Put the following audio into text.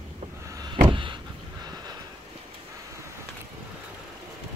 (no speech)